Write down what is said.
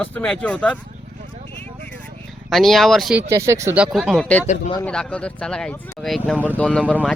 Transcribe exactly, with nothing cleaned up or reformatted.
मस्त मॅच होतात. आणि यावर्षी चषक सुद्धा खूप मोठे आहेत, तर तुम्हाला मी दाखवतो. चला गाईज, बघा, एक नंबर, दोन नंबर.